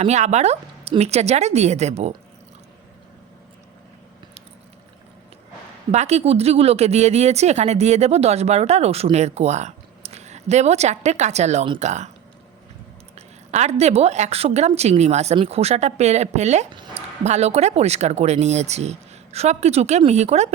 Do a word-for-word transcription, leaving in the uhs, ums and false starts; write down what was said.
আমি আবারও মিক্সচার জারে দিয়ে দেব। বাকি কুদরিগুলোকে দিয়ে দিয়েছি। এখানে দিয়ে দেব দশ বারোটা রসুনের কোয়া, দেব চারটে কাঁচা লঙ্কা, আর দেব একশো গ্রাম চিংড়ি মাছ। আমি খোসাটা ফেলে ভালো করে পরিষ্কার করে নিয়েছি। সব কিছুকে মিহি করে।